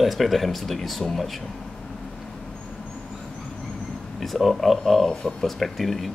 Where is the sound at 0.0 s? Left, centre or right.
Centre.